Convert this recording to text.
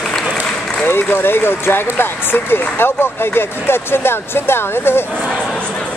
There you go, there you go. Drag him back. Sink it. Elbow. Yeah, keep that chin down, in the hips.